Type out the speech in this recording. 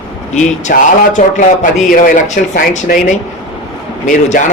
ఈ చాలా చోట్ల 10-20 లక్షలు శాంక్షన్ అయినాయి. మీరు.